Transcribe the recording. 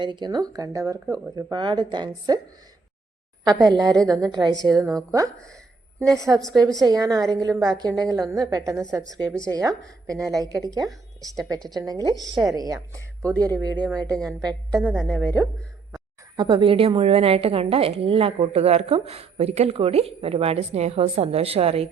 വിചാരിക്കുന്നു. കണ്ടവർക്ക് ഒരുപാട് thanks. അപ്പോൾ എല്ലാവരും ഇതൊന്ന് ട്രൈ ചെയ്ത് നോക്കുക. പിന്നെ സബ്സ്ക്രൈബ് ചെയ്യാൻ ആരെങ്കിലും ബാക്കിയുണ്ടെങ്കിൽ ഒന്ന് പെട്ടെന്ന് സബ്സ്ക്രൈബ് ചെയ്യാം. പിന്നെ ലൈക്ക് അടിക്കുക, ഇഷ്ടപ്പെട്ടിട്ടുണ്ടെങ്കിൽ ഷെയർ ചെയ്യാം. പുതിയൊരു വീഡിയോ ആയിട്ട് ഞാൻ പെട്ടെന്ന് തന്നെ വരും. അപ്പോൾ വീഡിയോ മുഴുവനായിട്ട് കണ്ട എല്ലാ കൂട്ടുകാർക്കും ഒരിക്കൽ കൂടി ഒരുപാട് സ്നേഹവും സന്തോഷവും അറിയിക്കുന്നു.